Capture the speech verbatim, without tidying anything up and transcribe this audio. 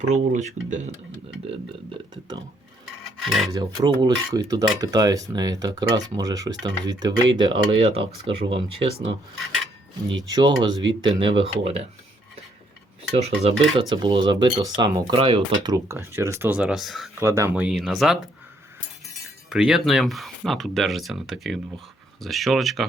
Проволочку, де, де, де, де, де ти там? Я взяв проволочку і туди питаюсь нею так раз, може, щось там звідти вийде, але я так скажу вам чесно, нічого звідти не виходить. Все, що забито, це було забито з самого краю та трубка. Через то зараз кладемо її назад, приєднуємо. Вона тут держиться на таких двох защолочках.